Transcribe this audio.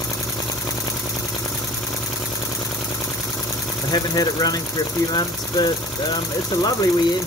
I haven't had it running for a few months, but it's a lovely wee